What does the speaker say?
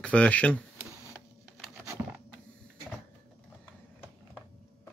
Version.